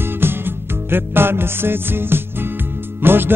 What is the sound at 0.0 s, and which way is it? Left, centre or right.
Music, right.